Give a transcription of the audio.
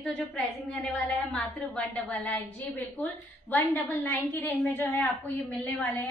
तो जो प्राइसिंग रहने वाला है मात्र 199। जी बिल्कुल 199 की रेंज में जो है आपको ये मिलने वाले हैं।